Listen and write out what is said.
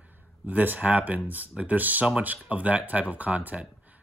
This happens. Like, there's so much of that type of content.